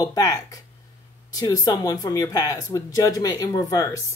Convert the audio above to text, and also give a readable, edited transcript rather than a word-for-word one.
Back to someone from your past with Judgment in reverse.